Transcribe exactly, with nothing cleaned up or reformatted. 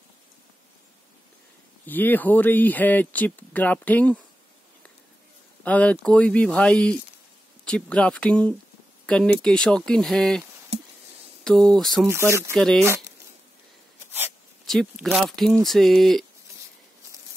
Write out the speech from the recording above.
ये हो रही है चिप ग्राफ्टिंग। अगर कोई भी भाई चिप ग्राफ्टिंग करने के शौकीन हैं तो संपर्क करें। चिप ग्राफ्टिंग से।